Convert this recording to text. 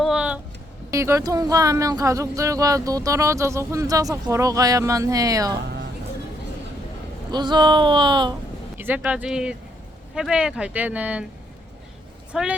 이걸 통과하면 가족들과도 떨어져서 혼자서 걸어가야만 해요. 무서워. 이제까지 해외에 갈 때는 설레.